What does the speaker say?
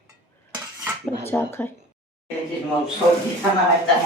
চা খাই। সবজি।